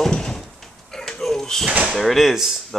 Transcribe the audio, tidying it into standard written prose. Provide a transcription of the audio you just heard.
There it goes. There it is. The